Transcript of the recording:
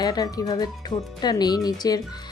কীভাবে ঠোঁটটা নেই, নিচের।